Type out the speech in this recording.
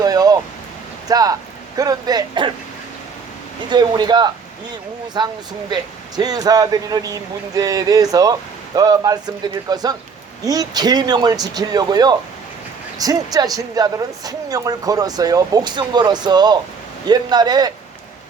자, 그런데 이제 우리가 이 우상숭배, 제사 드리는 이 문제에 대해서 말씀드릴 것은 이 계명을 지키려고요. 진짜 신자들은 생명을 걸었어요. 목숨 걸었어. 옛날에.